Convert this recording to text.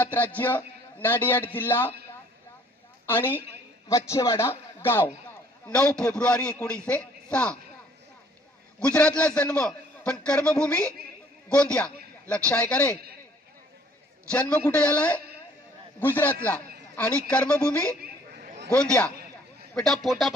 राज्य, नाडियाड जिल्हा आणि वच्छेवाडा गाव, 9 फेब्रुवारी 1906. गुजरातला जन्म, पण कर्मभूमी गोंदिया. लक्ष आहे का रे? जन्म कुठे झालाय? गुजरातला आणि कर्मभूमी गोंदिया. बेटा, पोटा.